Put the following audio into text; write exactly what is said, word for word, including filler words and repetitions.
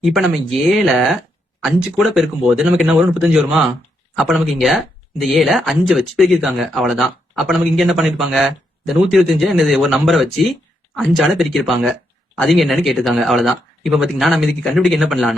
இப்ப நம்ம ஏழை அஞ்சு கூட பெருக்கும் போது நமக்கு என்ன வரும்? முப்பத்தஞ்சு வருமா? அப்ப நமக்கு இங்க இந்த ஏழை அஞ்சு வச்சு பெருக்கிருக்காங்க, அவ்வளவுதான். அப்ப நமக்கு இங்க என்ன பண்ணிருப்பாங்க? இந்த நூத்தி இருபத்தஞ்சு என்னது ஒரு நம்பரை வச்சு அஞ்சால பெருக்கிருப்பாங்க. அது இங்க என்னன்னு கேட்டிருக்காங்க, அவ்வளவுதான். இப்ப பாத்தீங்கன்னா நம்ம இதுக்கு கண்டுபிடிக்க என்ன பண்ணலாம்?